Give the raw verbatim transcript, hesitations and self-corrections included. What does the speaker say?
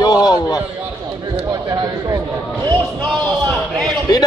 Joholla. Pidä.